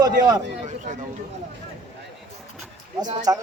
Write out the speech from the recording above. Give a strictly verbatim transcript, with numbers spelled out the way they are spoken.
देवा.